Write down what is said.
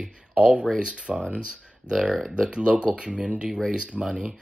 All raised funds. The local community raised money.